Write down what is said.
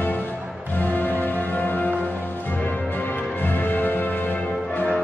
(no speech)